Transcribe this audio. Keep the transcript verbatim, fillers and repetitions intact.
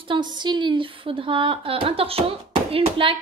Ustensile, il faudra euh, un torchon, une plaque.